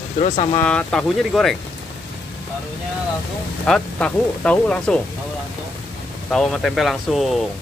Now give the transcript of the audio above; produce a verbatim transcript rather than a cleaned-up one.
Terus sama tahunya digoreng? Tahunya langsung. Ah, tahu, tahu langsung. Tahu langsung. Tahu sama tempe langsung.